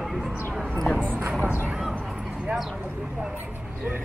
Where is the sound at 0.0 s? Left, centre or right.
Centre.